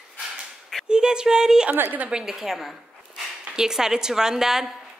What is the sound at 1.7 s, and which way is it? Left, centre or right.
Speech, right.